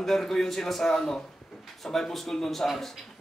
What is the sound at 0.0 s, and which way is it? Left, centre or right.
A man's voice, centre.